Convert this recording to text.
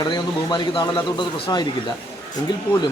ഘടനയൊന്നും ബഹുമാനിക്കുന്ന ആളല്ലാത്തതുകൊണ്ട് അത് പ്രശ്നമായിരിക്കില്ല. എങ്കിൽ പോലും.